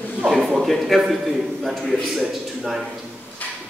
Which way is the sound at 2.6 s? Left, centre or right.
Centre.